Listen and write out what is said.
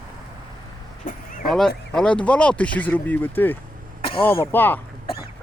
Ale dwa loty się zrobiły, ty. O, pa.